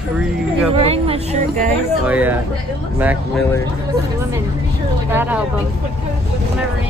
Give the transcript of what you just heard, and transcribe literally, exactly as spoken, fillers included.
Free. We got wearing my shirt, guys. Oh yeah, Mac Miller. Women. That album.